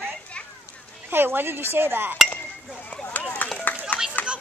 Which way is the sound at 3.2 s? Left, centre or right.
Left.